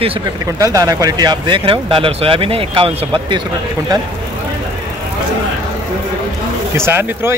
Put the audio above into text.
30 रुपये प्रति क्विंटल। दाना क्वालिटी आप देख रहे हो, डॉलर सोयाबीन है 5132 रुपये प्रति क्विंटल। किसान मित्रों,